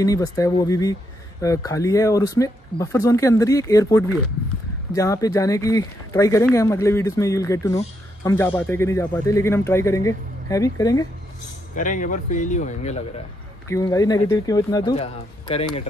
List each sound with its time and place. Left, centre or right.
0.0 s speech: centre
11.7 s speech: left
13.7 s speech: centre